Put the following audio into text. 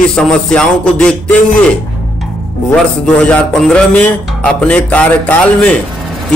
समस्याओं को देखते हुए वर्ष 2015 में अपने कार्यकाल में।